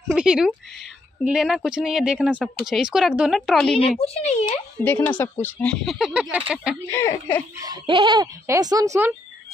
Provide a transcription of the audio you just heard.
बीरू, लेना कुछ नहीं है, देखना सब कुछ है। इसको रख दो ना ट्रॉली में। कुछ नहीं है, देखना सब कुछ है। ए, ए सुन सुन।